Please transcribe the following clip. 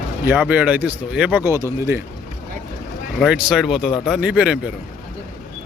57 అయితే ఇస్తావు. ఏ పక్క పోతుంది ఇది? Right side పోతుందట. నీ పేరు ఏం పేరు?